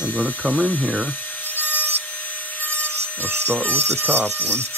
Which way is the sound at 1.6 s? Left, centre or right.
Left.